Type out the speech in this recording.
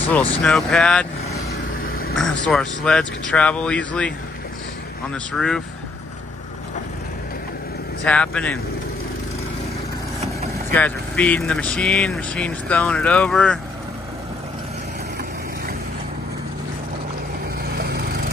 This little snow pad so our sleds could travel easily on this roof. It's happening. These guys are feeding the machine. Machine's throwing it over.